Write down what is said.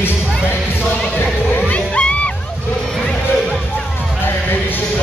Bank is on the take away here. All right, maybe.